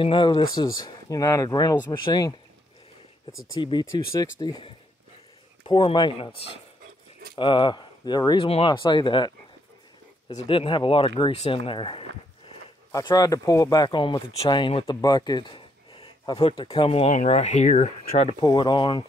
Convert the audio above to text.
You know, this is United Rentals machine. It's a TB260. Poor maintenance. The reason why I say that is it didn't have a lot of grease in there. I tried to pull it back on with the chain, with the bucket. I've hooked a come along right here, tried to pull it on.